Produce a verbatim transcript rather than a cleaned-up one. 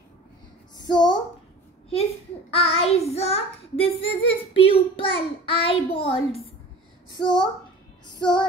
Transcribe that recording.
So his eyes, uh, this is his pupil, eyeballs. So, so.